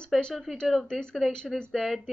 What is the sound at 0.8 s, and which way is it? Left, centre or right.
Speech, left.